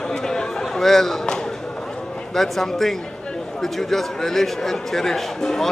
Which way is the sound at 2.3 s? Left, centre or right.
Centre.